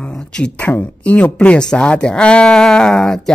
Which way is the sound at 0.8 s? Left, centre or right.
Left.